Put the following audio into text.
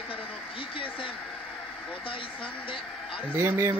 Bien, bien.